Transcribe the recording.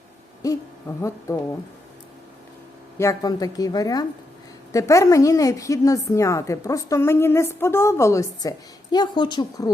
І готово. Як вам такий варіант? Тепер мені необхідно зняти. Просто мені не сподобалось це. Я хочу круг.